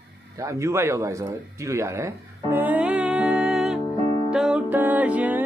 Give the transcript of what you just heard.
ဒါအမျိုးဘက်ရောက်သွားပြီဆိုတော့တီးလို့ရတယ်။ တောက်တရင်။